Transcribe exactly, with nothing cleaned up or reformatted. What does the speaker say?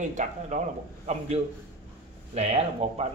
Cặp đó, đó là một âm dương, lẻ là một ba.